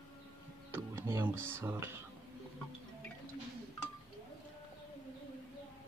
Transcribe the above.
Tuh, ini yang besar.